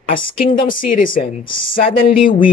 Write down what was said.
As kingdom citizens, suddenly we